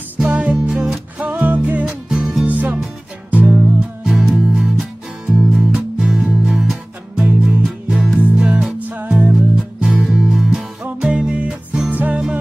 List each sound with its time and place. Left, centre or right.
0.2 s music: centre
1.1 s music: centre
2.0 s music: centre
2.4 s music: centre
4.1 s music: centre
7.2 s music: centre
7.6 s music: centre
8.8 s music: right
9.1 s music: centre